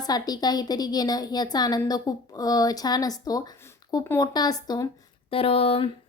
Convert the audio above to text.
साठी काहीतरी घेणं याचा आनंद खूप छान असतो, खूप मोठा असतो. तर.